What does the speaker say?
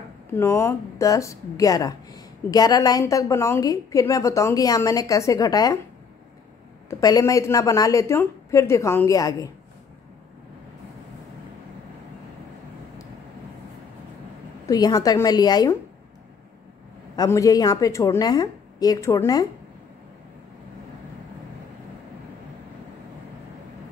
9 10 11, 11 line तक बनाऊंगी, फिर मैं बताऊंगी यहाँ मैंने कैसे घटाया। तो पहले मैं इतना बना लेती हूँ, फिर दिखाऊंगी आगे। तो यहाँ तक मैं ले आई हूँ। अब मुझे यहाँ पे छोड़ना है, एक छोड़ना है।